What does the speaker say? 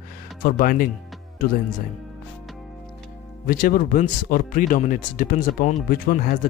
for binding to the enzyme. Whichever wins or predominates depends upon which one has the